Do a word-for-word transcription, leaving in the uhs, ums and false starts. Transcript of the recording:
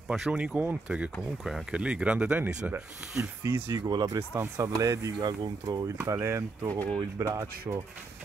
Pacioni Conte, che comunque anche lì grande tennis. Beh, il fisico, la prestanza atletica contro il talento, il braccio.